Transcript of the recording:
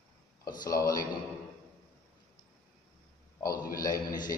अस्सलाम वालेकुम। औज़ुबिल्लाहि।